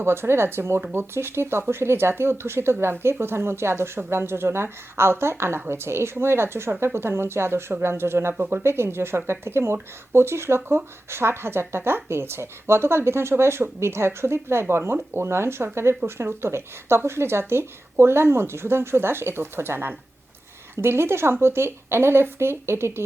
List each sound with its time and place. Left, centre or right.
0.0 s speech: right